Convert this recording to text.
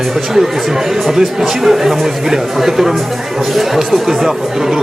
Почему, допустим, одной из причин, на мой взгляд, по которым Восток и Запад друг друга